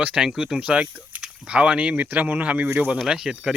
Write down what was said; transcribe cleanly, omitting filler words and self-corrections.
Bus, thank you. तुमचा एक भाव आणि मित्र म्हणून आम्ही व्हिडिओ बनवला आहे शेतकरी.